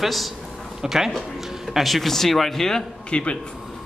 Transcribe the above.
Okay, as you can see right here, keep it.